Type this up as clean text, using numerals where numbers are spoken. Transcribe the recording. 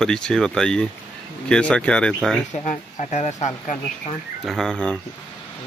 परिचय बताइए, कैसा क्या रहता है? 18 साल का अनुष्ठान। हाँ हाँ।